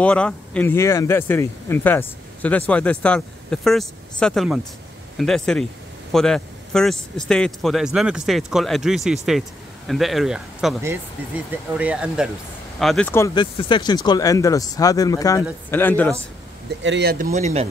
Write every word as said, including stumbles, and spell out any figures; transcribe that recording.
Water in here in that city in Fas. So that's why they start the first settlement in that city for the first state, for the Islamic state called Idrisi state in that area. تفضل. This this is the area Andalus. Uh, this called this section is called Andalus. هذا المكان Andalus. الأندلس. The area, the monument.